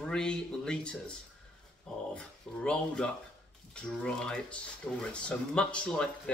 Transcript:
3 litres of rolled up dry storage. So much like